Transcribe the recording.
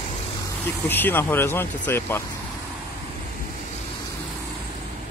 Ті кущі на горизонті — це є парк.